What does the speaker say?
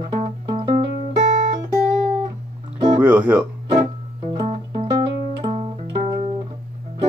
Real hip.